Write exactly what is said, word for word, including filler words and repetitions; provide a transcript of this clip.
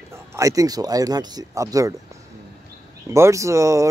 I think so. I have not see- observed. Birds uh,